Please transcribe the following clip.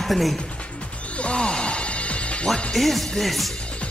Happening? Oh, what is this?